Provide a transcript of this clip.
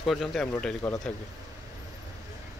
পর্যন্ত এমব্রয়ডারি করা থাকবে।